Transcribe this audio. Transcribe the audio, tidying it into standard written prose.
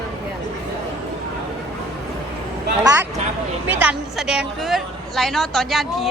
ปักพี่ตันแสดงคือไรเนอตอนย่านผี